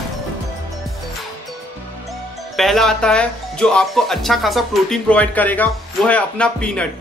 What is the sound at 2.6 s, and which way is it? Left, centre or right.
Speech, centre.